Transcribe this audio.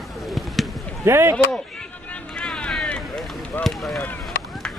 Pięknie!